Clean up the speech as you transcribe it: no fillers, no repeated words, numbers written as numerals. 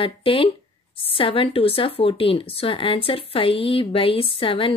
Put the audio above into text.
10, 7 2s are 14. So answer 5 by 7.